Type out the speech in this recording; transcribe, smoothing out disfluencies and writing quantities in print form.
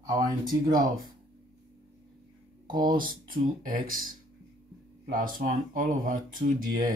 Our integral of cos 2x plus 1 all over 2 dx.